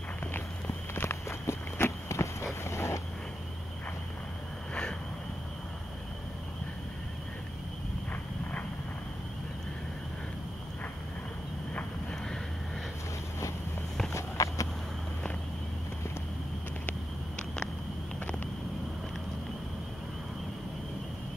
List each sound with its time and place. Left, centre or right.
0.3 s walk: left
8.1 s a sound: left
14.1 s clip-clop: left